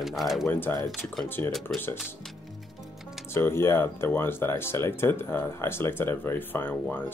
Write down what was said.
I went ahead to continue the process. So here are the ones that I selected. I selected a very fine one.